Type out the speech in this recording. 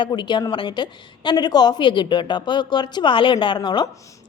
കുടിക്കാമെന്ന് പറഞ്ഞിട്ട് ഞാനൊരു കോഫിയൊക്കെ ഇട്ടു കേട്ടോ. അപ്പോൾ കുറച്ച് പാലേ ഉണ്ടായിരുന്നുള്ളൂ.